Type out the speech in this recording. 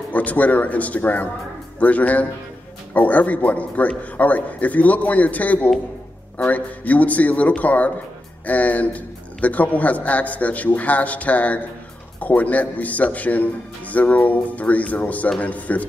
Or Twitter or Instagram? Raise your hand. Oh, everybody. Great. All right. If you look on your table, all right, you would see a little card, and the couple has asked that you hashtag Cornette Reception 030715.